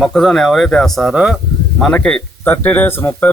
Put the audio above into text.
మొక్కజొన్న ఎవరైతే వేస్తారో మనకి 30 డేస్ 30.